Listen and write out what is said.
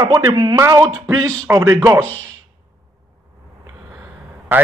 Bụ the mouthpiece of the gods.